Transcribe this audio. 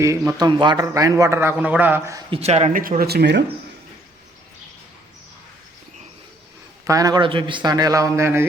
మొత్తం water, rain water రాకుండా కూడా ఇచ్చారండి. చూడొచ్చు మీరు. పైన కూడా చూపిస్తాను ఎలా ఉంది అనేది.